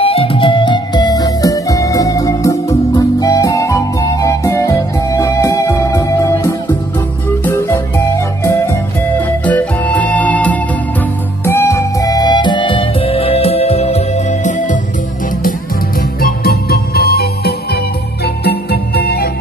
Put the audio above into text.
(no speech)